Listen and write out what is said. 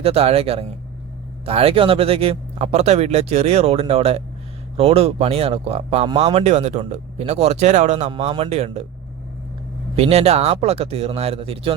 താഴേക്ക് ഇറങ്ങി. താഴേക്ക് വന്നപ്പോഴത്തേക്ക് അപ്പുറത്തെ വീട്ടിലെ ചെറിയ റോഡിന്റെ അവിടെ റോഡ് പണി നടക്കുക. അപ്പോൾ അമ്മാവണ്ടി വന്നിട്ടുണ്ട്. പിന്നെ കുറച്ച് നേരം അവിടെ നിന്ന് അമ്മാവണ്ടി ഉണ്ട്. പിന്നെ എന്റെ ആപ്പിളൊക്കെ തീർന്നായിരുന്നു. തിരിച്ചു.